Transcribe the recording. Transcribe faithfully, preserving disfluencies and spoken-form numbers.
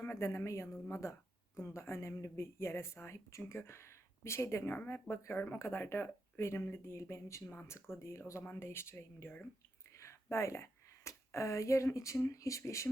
Ve deneme yanılma da bunda önemli bir yere sahip. Çünkü bir şey deniyorum ve bakıyorum o kadar da verimli değil, benim için mantıklı değil. O zaman değiştireyim diyorum. Böyle. Ee, yarın için hiçbir işim